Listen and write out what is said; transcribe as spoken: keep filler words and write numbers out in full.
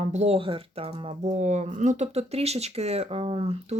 Блогер там, або, ну, тобто трішечки ем, тут.